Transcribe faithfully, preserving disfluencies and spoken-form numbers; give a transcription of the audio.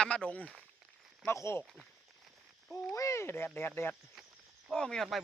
มาดง มาโคก โอ้ยแดดแดดแดด โอ้มีหอดไม้